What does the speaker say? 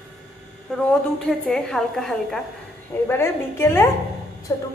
রোদ উঠেছে হালকা হালকা। এবারে বিকেলে ছোট।